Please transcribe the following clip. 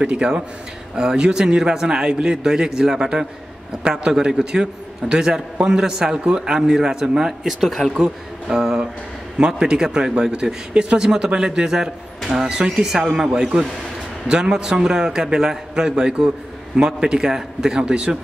पेटिका हो। यो चाहिँ निर्वाचन आयोगले दैलेख जिल्लाबाट प्राप्त गरेको थियो। 2015 सालको आम निर्वाचनमा यस्तो खालको मतपेटिका प्रयोग भएको थियो। यसपछि म तपाईँलाई 2037 सालमा भएको जनमत सङ्ग्रहका बेला प्रयोग भएको मतपेटिका देखाउँदैछु।